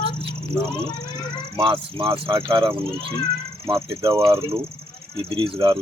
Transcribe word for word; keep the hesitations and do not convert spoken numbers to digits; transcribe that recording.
తీసుకున్నాము. మా మా సహకారం నుంచి మా పెద్దవారు ఇద్రీస్ గారు.